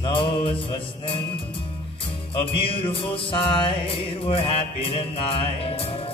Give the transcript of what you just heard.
Snow is glistening, a beautiful sight, we're happy tonight.